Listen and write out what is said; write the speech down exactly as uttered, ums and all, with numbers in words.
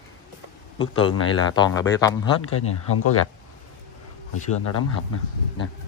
Bức tường này là toàn là bê tông hết cả nhà, không có gạch. Hồi xưa anh ta đóng hộp nè nè.